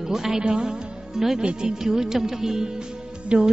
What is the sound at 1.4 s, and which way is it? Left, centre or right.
Speech, right.